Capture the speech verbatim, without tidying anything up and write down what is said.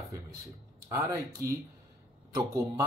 Διαφήμιση. Άρα εκεί το κομμάτι